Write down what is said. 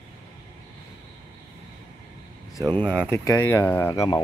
Xưởng thiết kế cái mẫu.